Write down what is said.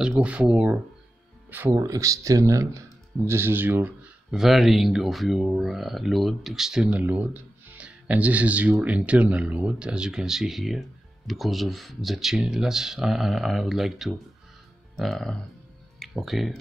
Let's go for external. This is your varying of your load, external load, and this is your internal load, as you can see here, because of the change. I would like to okay.